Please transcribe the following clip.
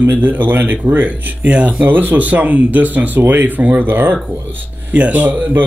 Mid-Atlantic Ridge. Yeah. Now, this was some distance away from where the arc was. Yes. But